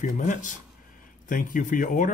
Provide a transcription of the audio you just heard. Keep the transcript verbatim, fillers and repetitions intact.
Few minutes. Thank you for your order.